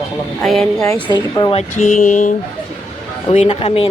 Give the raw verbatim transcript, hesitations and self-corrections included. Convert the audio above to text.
Ayan guys, thank you for watching. Uwi na kami.